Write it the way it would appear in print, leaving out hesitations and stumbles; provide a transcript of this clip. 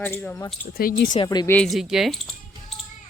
વાડી તો મસ્ત થઈ ગઈ છે આપણી બે જગ્યાએ.